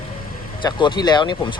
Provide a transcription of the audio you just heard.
จากตัวที่แล้วนี่ผม